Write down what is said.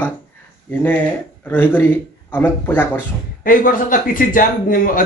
ଏନେ ରହିକରି ଆମେ ପୂଜା କରସୁଁ। ଏଇ ବର୍ଷ ତ କିଛି ଜାମ୍।